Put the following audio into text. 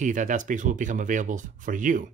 that that space will become available for you.